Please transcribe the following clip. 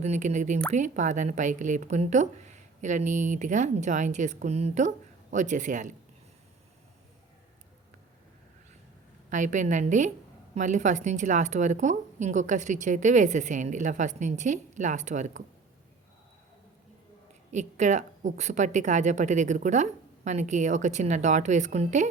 కిందకి దింపి పాదాన్ని పైకి లేపుకుంటూ ఇలా నీట్గా జాయిన్ చేసుకుంటూ వచ్చేసేయాలి. అయిపోయిందండి. మళ్ళీ ఫస్ట్ నుంచి లాస్ట్ వరకు ఇంకొక స్టిచ్ అయితే వేసేసేయండి. ఇలా ఫస్ట్ నుంచి లాస్ట్ వరకు. ఇక్కడ ఉక్సు పట్టి కాజా పట్టి దగ్గర కూడా మనకి ఒక చిన్న డాట్ వేసుకుంటే.